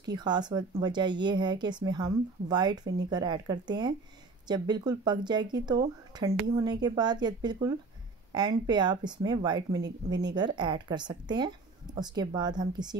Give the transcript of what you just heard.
की ख़ास वजह यह है कि इसमें हम white vinegar add करते हैं। जब बिल्कुल पक जाएगी तो ठंडी होने के बाद या बिल्कुल एंड पे आप इसमें white vinegar add कर सकते हैं। उसके बाद हम किसी